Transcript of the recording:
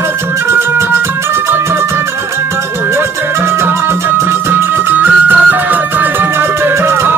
ओ तेरे याद किसी की चले नहीं।